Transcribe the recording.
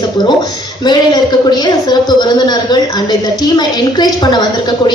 போறோம். மேடையில் இருக்கக்கூடிய சிறப்பு விருந்தினர்கள் அண்ட் இந்த டீமை என்கரேஜ் பண்ண வந்திருக்கக்கூடிய.